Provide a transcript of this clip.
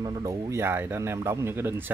đủ dài để anh em đóng những cái đinh.